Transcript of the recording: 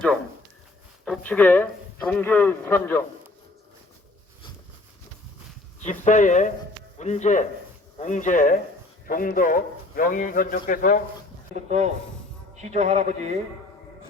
북측의 종길 현정, 집사의 문제, 웅재, 종덕, 영희 현정께서 부터 시조 할아버지.